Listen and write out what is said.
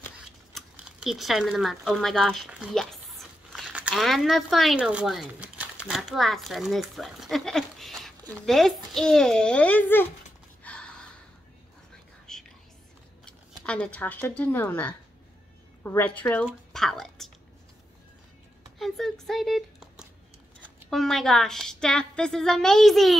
Each time of the month. Oh my gosh, yes. And the final one. Not the last one, this one. This is, oh my gosh, you guys, a Natasha Denona Retro Palette. I'm so excited. Oh my gosh, Steph, this is amazing.